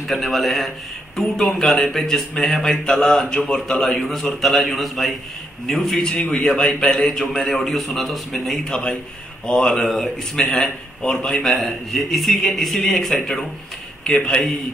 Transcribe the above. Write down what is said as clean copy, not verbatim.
करने वाले हैं टू टोन गाने पे, जिसमें है भाई तल्हा अंजुम और तल्हा यूनुस। और तल्हा यूनुस भाई न्यू फीचरिंग हुई है भाई, पहले जो मैंने ऑडियो सुना था उसमें नहीं था भाई, और इसमें है। और भाई मैं ये इसीलिए एक्साइटेड हूँ कि भाई।